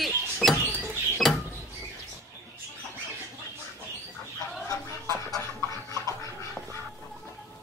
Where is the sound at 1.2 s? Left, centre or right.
Centre.